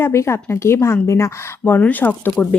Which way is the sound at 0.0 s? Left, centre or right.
Left.